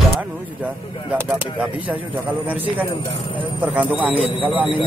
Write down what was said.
Anu sudah nggak bisa sudah. Kalau Mercy kan tergantung angin. Kalau anginnya